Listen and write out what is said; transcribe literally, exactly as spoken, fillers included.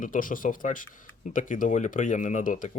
До того, що soft touch, ну, такий доволі приємний на дотик.